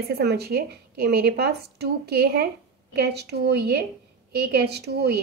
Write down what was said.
ऐसे समझिए कि मेरे पास 2K है, एक H2O ये, एक H2O ये।